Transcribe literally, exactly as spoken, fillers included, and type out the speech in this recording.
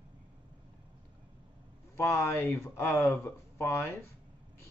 Five of five.